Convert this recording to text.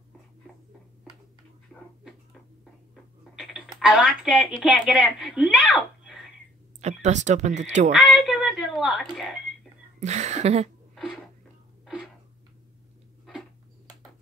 I locked it. You can't get in. No! I bust open the door. I didn't lock it.